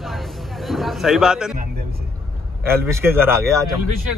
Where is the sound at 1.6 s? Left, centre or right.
Right.